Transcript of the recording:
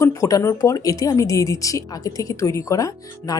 ফোটানোর পর এতে আমি দিয়ে দিচ্ছি আগে থেকে তৈরি করা।